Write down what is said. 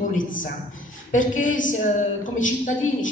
Perché come cittadini.